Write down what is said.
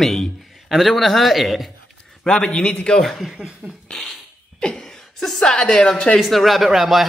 Me, and I don't want to hurt it. Rabbit, you need to go. It's a Saturday and I'm chasing a rabbit around my